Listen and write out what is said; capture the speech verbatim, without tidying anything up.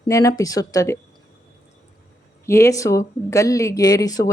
ನೆನಪಿಸುತ್ತದೆ. ಯೇಸು ಗಲ್ಲಿಗೇರಿಸುವ.